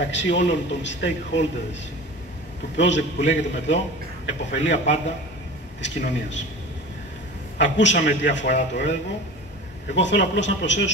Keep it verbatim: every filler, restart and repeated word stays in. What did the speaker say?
Μεταξύ όλων των stakeholders του project που λέγεται μετρό, επωφελία πάντα της κοινωνίας. Ακούσαμε τι αφορά το έργο. Εγώ θέλω απλώς να προσθέσω.